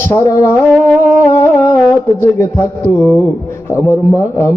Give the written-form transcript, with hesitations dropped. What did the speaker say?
সারা রাত জেগে থাকতো। আমার মা।